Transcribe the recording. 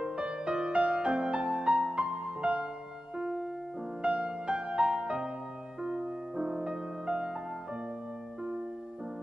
(no speech)